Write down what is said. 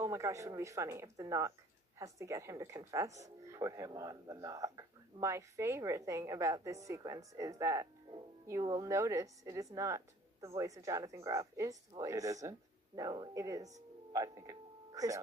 Oh my gosh, wouldn't it be funny if the knock has to get him to confess? Put him on the knock. My favorite thing about this sequence is that you will notice it is not the voice of Jonathan Groff, is the voice. It isn't? No, it is. I think it Chris.